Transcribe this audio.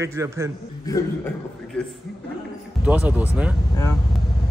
Direkt wieder pennen. Wir haben ihn einfach vergessen. Du hast auch Durst, ne? Ja.